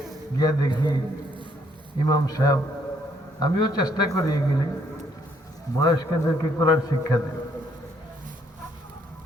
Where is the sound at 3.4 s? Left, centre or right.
Left.